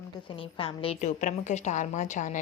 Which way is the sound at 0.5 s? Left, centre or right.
Left.